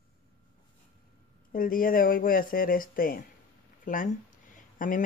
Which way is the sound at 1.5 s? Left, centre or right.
Left.